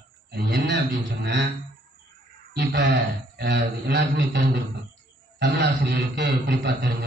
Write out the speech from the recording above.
அது என்ன அப்படின்னு சொன்னால், இப்போ எல்லாருக்குமே தெரிஞ்சிருக்கும், தமிழாசிரியர்களுக்கு குறிப்பாக தெரிஞ்சிருக்கும்.